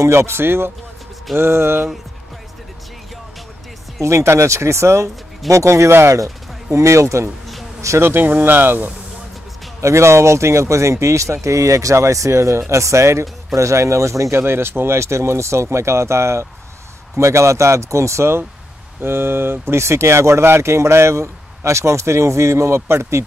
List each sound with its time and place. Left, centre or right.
0.0 s speech: right
4.0 s speech: right
5.5 s speech: right
8.0 s speech: right
9.8 s speech: right
11.4 s speech: right
13.6 s speech: right
14.3 s speech: right
17.2 s speech: right
19.0 s speech: right